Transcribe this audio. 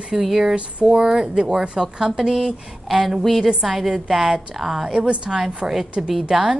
Few years for the Aurifill company, and we decided that it was time for it to be done.